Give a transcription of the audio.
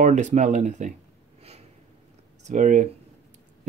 Hardly smell anything. It's very.